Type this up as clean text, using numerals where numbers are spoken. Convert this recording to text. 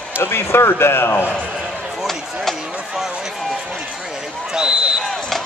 It'll be third down. 43. We're far away from the 43. I hate to tell you.